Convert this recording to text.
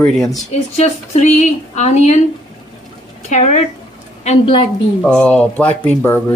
Ingredients. It's just 3 onion, carrot, and black beans. Oh, black bean burger.